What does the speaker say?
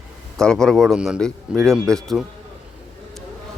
తలపర కూడా ఉందండి. Medium best.